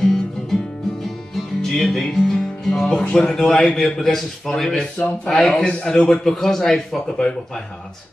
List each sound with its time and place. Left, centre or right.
0.0 s music: centre
3.0 s speech: centre
4.9 s speech: left
5.3 s speech: centre
6.2 s speech: centre